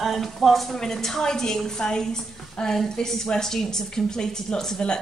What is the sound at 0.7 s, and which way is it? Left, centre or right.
A woman's voice, centre.